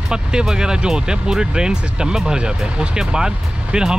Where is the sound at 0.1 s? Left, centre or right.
Centre.